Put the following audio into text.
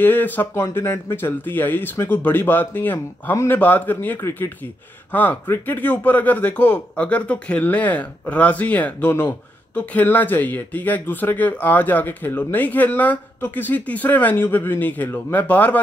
ये सब कॉन्टिनेंट में चलती है, इसमें कोई बड़ी बात नहीं है। हमने बात करनी है क्रिकेट की। हाँ, क्रिकेट के ऊपर अगर देखो, अगर तो खेलने हैं, राजी हैं दोनों, तो खेलना चाहिए, ठीक है, एक दूसरे के आ जाके खेलो। नहीं खेलना तो किसी तीसरे वेन्यू पे भी नहीं खेलो। मैं बार बार।